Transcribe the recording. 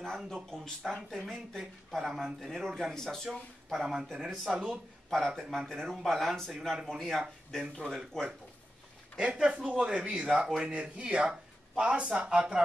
Constantemente para mantener organización, para mantener salud, para mantener un balance y una armonía dentro del cuerpo. Este flujo de vida o energía pasa a través